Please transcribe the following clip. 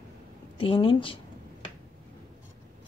3 inch.